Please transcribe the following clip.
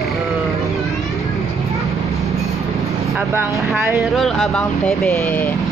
Abang Hairul, Abang TB.